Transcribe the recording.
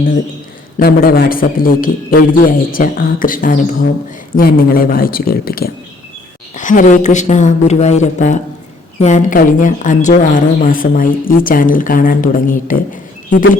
നമ്മുടെ വാട്സാപ്പിലേക്ക് എഴുതി അയച്ച ആ കൃഷ്ണാനുഭവം ഞാൻ നിങ്ങളെ വായിച്ചു കേൾപ്പിക്കാം. ഹരേ കൃഷ്ണ ഗുരുവായൂരപ്പ. ഞാൻ കഴിഞ്ഞ 5-6 മാസമായി ഈ ചാനൽ കാണാൻ തുടങ്ങിയിട്ട് ഇതിൽ